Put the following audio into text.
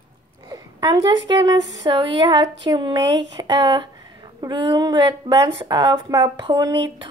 I'm just gonna show you how to make a room with bunch of Melpomene